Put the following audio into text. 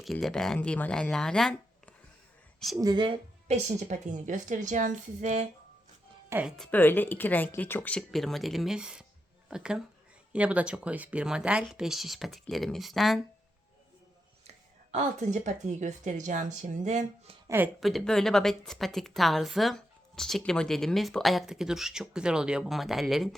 Şekilde beğendiği modellerden. Şimdi de 5. patiğini göstereceğim size. Evet, böyle iki renkli çok şık bir modelimiz. Bakın yine bu da çok hoş bir model. 5 şiş patiklerimizden. 6. patiği göstereceğim şimdi. Evet, böyle babet patik tarzı çiçekli modelimiz. Bu ayaktaki duruşu çok güzel oluyor bu modellerin.